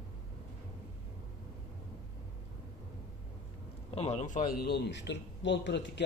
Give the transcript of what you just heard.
Umarım faydalı olmuştur. Bol pratik.